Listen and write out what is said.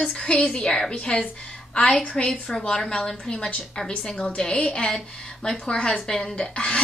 Was crazier because I craved for watermelon pretty much every single day, and my poor husband